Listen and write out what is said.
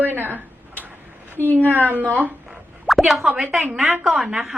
ด้วยนะ ดีงามเนาะ เดี๋ยวขอไปแต่งหน้าก่อนนะคะ